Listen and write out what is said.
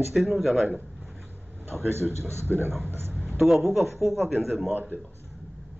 四天王じゃないの。竹内の宿根なんです。とか僕は福岡県全部回ってます。